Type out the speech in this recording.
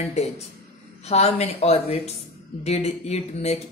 How many orbits did it make?